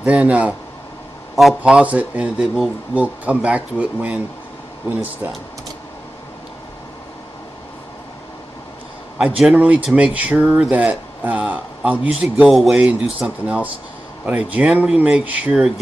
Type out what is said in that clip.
Then I'll pause it, and then we'll come back to it when it's done. I generally, to make sure that I'll usually go away and do something else, but I generally make sure